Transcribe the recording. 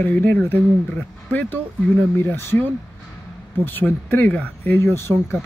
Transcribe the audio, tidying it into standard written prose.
Carabineros, le tengo un respeto y una admiración por su entrega. Ellos son capaces.